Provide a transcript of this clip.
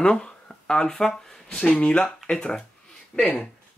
Alpha 6003. Bene.